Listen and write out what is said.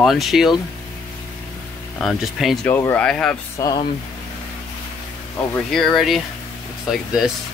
Shield. Just painted over. I have some over here already. Looks like this.